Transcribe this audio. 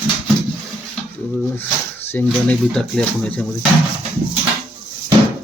तर शेंगदाणे बी टाकले आपण याच्यामध्ये.